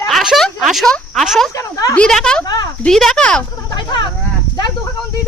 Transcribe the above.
আসো আসো আসো, দি দেখাও, দি দেখাও।